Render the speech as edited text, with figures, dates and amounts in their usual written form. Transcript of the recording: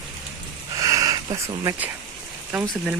Pasó mecha. Estamos en el